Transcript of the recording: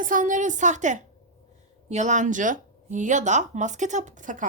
İnsanların sahte, yalancı ya da maske takan.